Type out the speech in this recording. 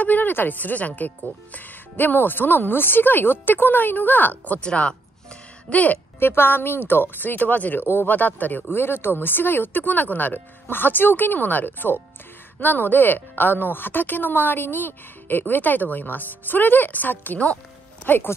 べられたりするじゃん、結構。でも、その虫が寄ってこないのがこちら。で、ペパーミント、スイートバジル、大葉だったりを植えると虫が寄ってこなくなる。まあ、鉢除けにもなる。そう。なので、畑の周りに植えたいと思います。それで、さっきの、はい、こ